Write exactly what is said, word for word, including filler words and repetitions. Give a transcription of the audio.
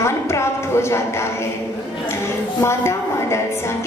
प्राप्त हो जाता है। माता मदालसा।